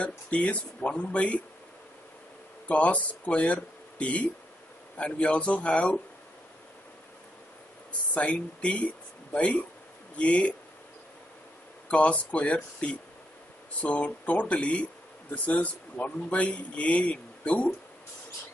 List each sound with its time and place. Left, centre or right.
0.0 s a man's voice: left
2.7 s a man's voice: left
8.1 s a man's voice: left
11.9 s a man's voice: left